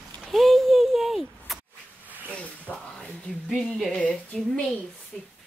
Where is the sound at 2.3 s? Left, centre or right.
Centre.